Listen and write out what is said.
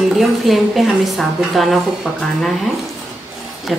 Medium flame पे हमें साबूदाना को पकाना है। जब